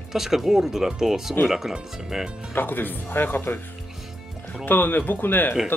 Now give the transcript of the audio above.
確かゴールドだとすごい楽なんですよね。楽です。早かったです。ただね、僕ね、